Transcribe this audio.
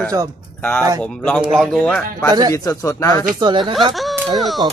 ผู้ชม ครับผมลองดูฮะปลาสลิดสดๆนะ สดๆเลยนะครับแล้วก็